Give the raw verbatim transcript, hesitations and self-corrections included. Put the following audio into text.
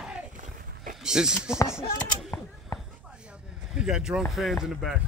This. He got drunk fans in the back.